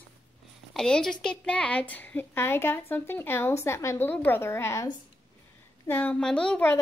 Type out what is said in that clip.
I didn't just get that. I got something else that my little brother has. Now, my little brother